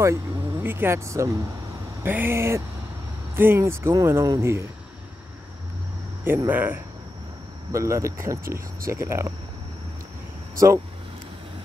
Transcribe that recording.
We got some bad things going on here in my beloved country. Check it out. So,